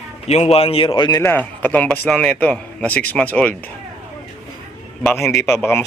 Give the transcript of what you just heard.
Yung 1 year old nila, katumbas lang nito na 6 months old. Baka hindi pa, baka mas